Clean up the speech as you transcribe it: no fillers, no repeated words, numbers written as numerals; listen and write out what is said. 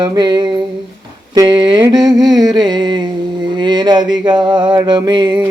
தேடுகிறேன் அதிகாலமே.